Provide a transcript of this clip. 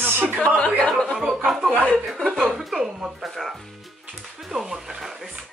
違うやろ、かと思って、ふと思ったからです。